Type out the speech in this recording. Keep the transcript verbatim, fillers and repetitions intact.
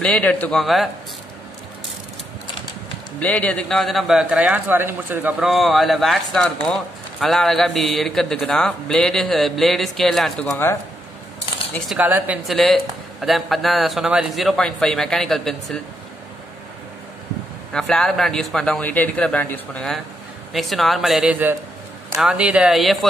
Blade எடுத்துக்கோங்க. Blade எதுக்குன்னா வந்து நம்ம க்ரையான்ஸ் வரைஞ்சி முடிச்சதுக்கப்புறம் அதில் வேக்ஸ் தான் இருக்கும், நல்லா அழகாக இப்படி எடுக்கிறதுக்கு தான். பிளேடு பிளேடு ஸ்கேல்லாம் எடுத்துக்கோங்க. Next colour pencil, அதான் அதான் சொன்ன மாதிரி zero point five mechanical pencil. நான் Flair brand use பண்ணுறேன், உங்ககிட்ட இருக்கிற பிராண்ட் யூஸ் பண்ணுங்கள். Next normal eraser. நான் வந்து இதை ஏ ஃபோர்.